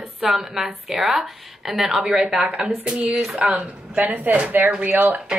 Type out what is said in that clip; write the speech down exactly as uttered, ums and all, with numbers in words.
Some mascara, and then I'll be right back. I'm just gonna use um, Benefit They're Real.